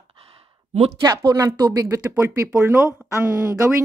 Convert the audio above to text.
Mutya po ng tubig, beautiful people, no? Ang gawin